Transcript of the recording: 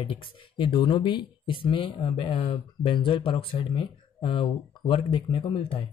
ये दोनों भी इसमें बेंजोइल पेरोक्साइड में वर्क देखने को मिलता है।